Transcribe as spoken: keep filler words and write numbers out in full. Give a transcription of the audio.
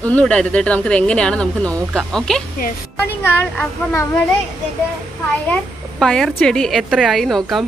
ഒന്നും ഇടരുത് കേട്ടോ. നമുക്കിത് എങ്ങനെയാണ് നമുക്ക് നോക്കാം. ഓക്കെ, അപ്പൊ നമ്മുടെ പയർ പയർ ചെടി എത്രയായി നോക്കാം.